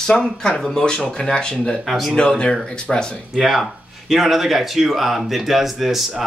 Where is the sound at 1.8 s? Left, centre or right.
Centre.